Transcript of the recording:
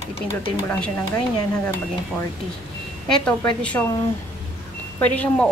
Ipindutin mo lang siya ng ganyan hanggang maging 40. Ito, pwede siyang.